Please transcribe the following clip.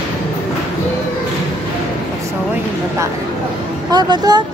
Pasaway yung bata. Ay, batot!